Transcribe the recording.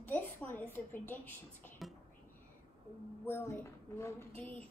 This one is the predictions category. Do you